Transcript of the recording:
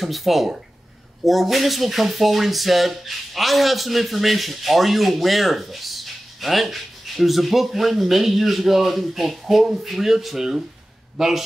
Comes forward. Or a witness will come forward and said, I have some information. Are you aware of this? Right? There's a book written many years ago, I think it's called Courtroom 302, about a